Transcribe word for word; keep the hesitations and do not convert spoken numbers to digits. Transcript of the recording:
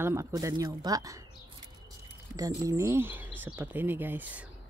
Malam aku udah nyoba dan ini seperti ini, guys.